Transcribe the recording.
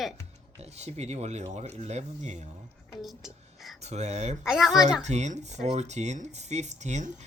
11이 원래 영어로 11이에요. 아니지. 12, 아니, 잠깐만. 13, 14, 15,